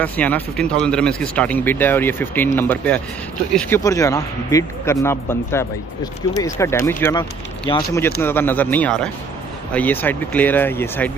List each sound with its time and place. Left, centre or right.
0.0 s speech: centre